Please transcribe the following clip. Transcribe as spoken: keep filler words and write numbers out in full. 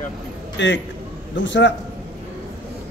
एक दूसरा।